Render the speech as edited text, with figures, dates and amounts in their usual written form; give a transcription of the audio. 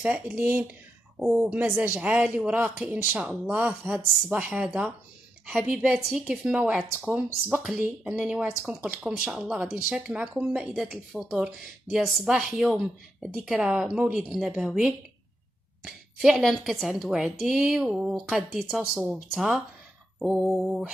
متفائلين وبمزاج عالي وراقي ان شاء الله في هذا الصباح هذا. حبيباتي، كيف ما وعدتكم، سبق لي انني وعدتكم قلت لكم ان شاء الله غادي نشارك معكم مائدة الفطور ديال صباح يوم ذكرى مولد النبوي. فعلا بقيت عند وعدي وقديتها وصوبتها.